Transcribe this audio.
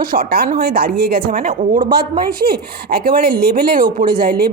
শটান হয়ে দাঁড়িয়ে গেছে। মানে ওর বদমাইশি একেবারে লেভেলের ওপরে যায়।